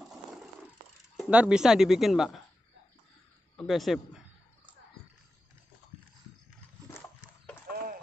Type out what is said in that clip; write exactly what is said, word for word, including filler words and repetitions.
Ntar bisa dibikin, Pak. Oke, sip.